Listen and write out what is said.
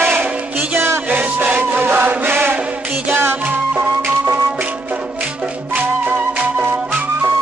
کیجا؟ عشق تو دارمه. کیجا؟